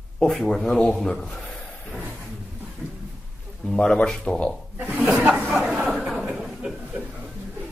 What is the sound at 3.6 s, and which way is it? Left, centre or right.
Speech, centre.